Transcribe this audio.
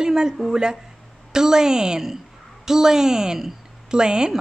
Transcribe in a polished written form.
الكلمة الأولى plane، plane، plane.